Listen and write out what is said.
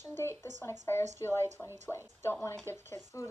Date, this one expires July 2020. Don't want to give kids food.